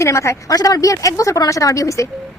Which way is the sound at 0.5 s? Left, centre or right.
Left.